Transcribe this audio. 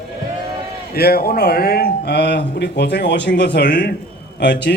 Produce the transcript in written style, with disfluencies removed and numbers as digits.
예, 오늘 우리 고성에 오신 것을.